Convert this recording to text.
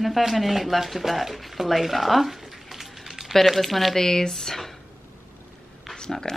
Don't know if I have any left of that flavor, but it was one of these, it's not going to